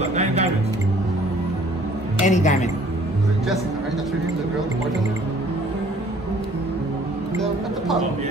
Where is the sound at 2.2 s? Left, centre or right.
Left.